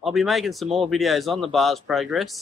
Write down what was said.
I'll be making some more videos on the bar's progress.